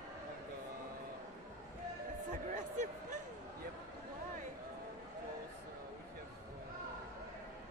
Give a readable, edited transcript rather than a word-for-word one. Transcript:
On the That's aggressive. Yep. Why? Because we have.